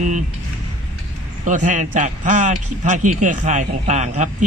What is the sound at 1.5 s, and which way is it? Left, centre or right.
A man's voice, right.